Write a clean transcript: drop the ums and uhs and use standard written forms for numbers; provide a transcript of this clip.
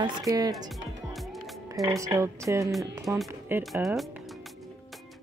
Basket. Paris Hilton Plump It Up.